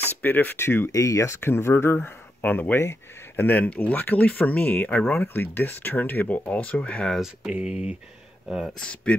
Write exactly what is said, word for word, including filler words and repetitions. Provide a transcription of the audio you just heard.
S P D I F to A E S converter on the way. And then luckily for me, ironically, this turntable also has a uh, S P D I F.